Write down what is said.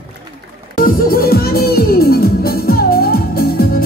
Su con le mani!